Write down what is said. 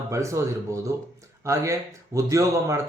ಬಳಸೋದಿರ್ಬೋದು, ಹಾಗೆ ಉದ್ಯೋಗ ಮಾಡ್ತಾ.